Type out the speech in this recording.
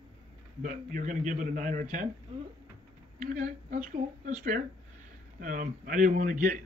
But you're going to give it a 9 or a 10? Mm-hmm. Okay, that's cool. That's fair. I didn't want to get